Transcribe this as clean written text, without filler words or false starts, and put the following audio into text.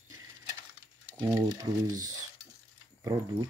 Com outros produtos.